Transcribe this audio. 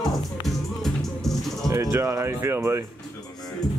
Hey John, how you feeling, buddy?